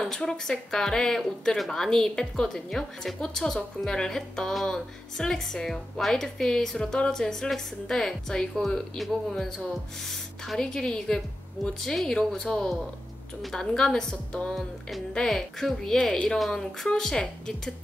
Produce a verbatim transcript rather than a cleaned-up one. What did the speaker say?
초록 색깔의 옷들을 많이 뺐거든요. 이제 꽂혀서 구매를 했던 슬랙스예요. 와이드 핏으로 떨어진 슬랙스인데 진짜 이거 입어보면서 다리 길이 이게 뭐지? 이러고서 좀 난감했었던 앤데 그 위에 이런 크로셰 니트.